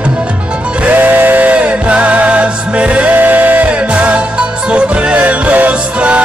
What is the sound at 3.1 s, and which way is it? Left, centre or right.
Music, right.